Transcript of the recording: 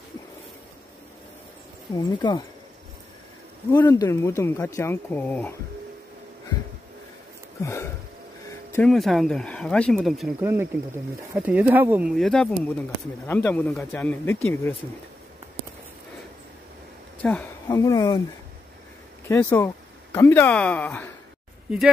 뭡니까? 어른들 무덤 같지 않고 그 젊은 사람들 아가씨 무덤처럼 그런 느낌도 듭니다. 하여튼 여자분 무덤 같습니다. 남자 무덤 같지 않는 느낌이 그렇습니다. 자, 황구는 계속 갑니다. 이제.